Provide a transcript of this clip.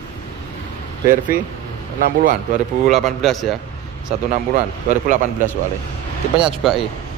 BRV 60-an 2018 ya. 160-an 2018 soalnya. Tipenya juga E.